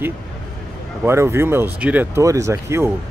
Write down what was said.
Agora eu vi meus diretores aqui, o